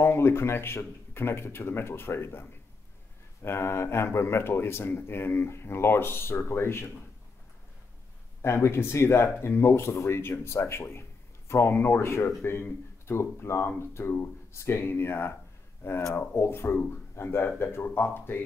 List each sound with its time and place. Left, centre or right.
0.0 s speech: left
3.4 s speech: left
8.4 s speech: left